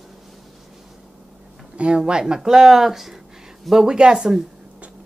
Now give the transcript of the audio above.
And wipe my gloves. But we got some.